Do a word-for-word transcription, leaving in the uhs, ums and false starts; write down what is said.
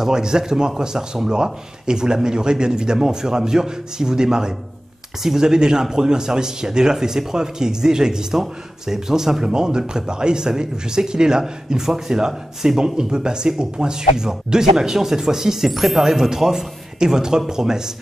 Savoir exactement à quoi ça ressemblera et vous l'améliorez bien évidemment au fur et à mesure si vous démarrez. Si vous avez déjà un produit, un service qui a déjà fait ses preuves, qui est déjà existant, vous avez besoin simplement de le préparer. Vous savez, je sais qu'il est là. Une fois que c'est là, c'est bon, on peut passer au point suivant. Deuxième action, cette fois-ci, c'est préparer votre offre et votre promesse.